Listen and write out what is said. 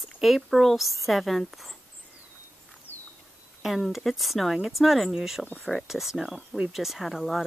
April 7th, and it's snowing. It's not unusual for it to snow. We've just had a lot